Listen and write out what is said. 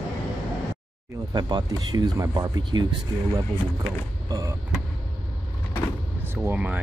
I feel if I bought these shoes, my barbecue skill level will go up. So will my